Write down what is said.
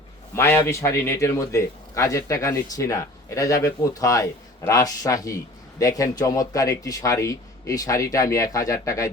মায়াবী শাড়ি নেটের মধ্যে, কাজের টাকা নিচ্ছি না। এটা যাবে কোথায়? রাজশাহী। দেখেন চমৎকার একটি শাড়ি। এই শাড়িটা আমি 1000 টাকায়।